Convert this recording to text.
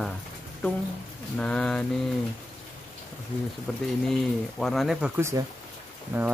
Tung. Nah, ini seperti ini, warnanya bagus ya. Nah,